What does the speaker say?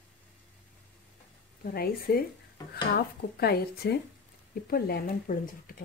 இப்போ rice half cook ஆயிடுச்சு. இப்போ லெமன் புழிஞ்சு விட்டுக்கலாம்.